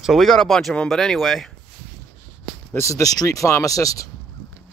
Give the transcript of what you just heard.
So we got a bunch of them, but anyway, this is the street pharmacist.